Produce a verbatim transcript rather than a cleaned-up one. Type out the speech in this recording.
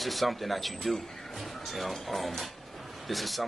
This is something that you do. You know, um, this is something.